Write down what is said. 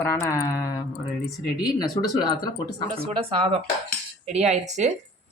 சூப்பரான ஒரு dish ready. நான் சுட சுட சாதத்தில் போட்டு சுட சுட சாதம் ரெடி ஆயிடுச்சு.